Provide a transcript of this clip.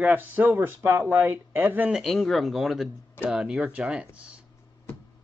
Silver Spotlight, Evan Engram going to the New York Giants.